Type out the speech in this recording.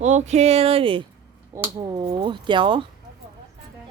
โอเคเลยนี่ โอ้โห เจ๋ว